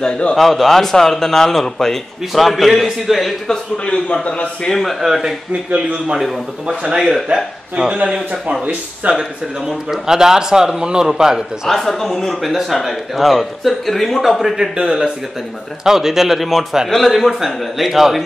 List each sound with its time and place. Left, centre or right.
0.0 s a man's voice: centre
0.4 s speech: centre
3.4 s a man's voice: left
4.6 s speech: centre
5.0 s a man's voice: centre
5.5 s a man's voice: right
6.1 s speech: centre
8.1 s a man's voice: right
9.7 s a man's voice: centre
11.6 s speech: centre
14.8 s a man's voice: centre